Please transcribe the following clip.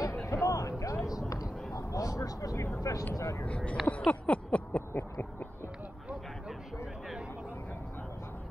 Come on, guys. We're supposed to be professionals out here.